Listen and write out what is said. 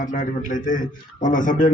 మాట్లాడినట్లయితే వాళ్ళ సభ్య.